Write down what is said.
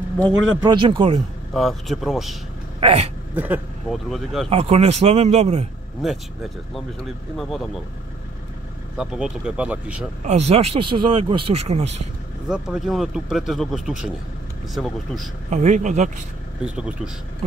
Mogu li da prođem kolima? Pa će provoš. Ovo drugo ti kažem. Ako ne slomim, dobro je. Neće, slomiš, ali ima voda mnogo. Sad pogotovo kad je padla kiša. A zašto se zove Gostuško naselje? Zato većinom je tu pretežno gostušenje. I selo Gostuše. A vi odakle ste? Isto Gostuše.